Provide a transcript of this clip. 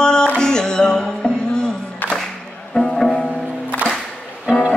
Wanna be alone.